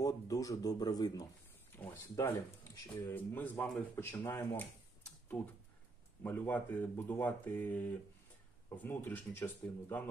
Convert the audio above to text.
Дуже добре видно. Ось. Далі ми з вами починаємо тут малювати, будувати внутрішню частину. Да?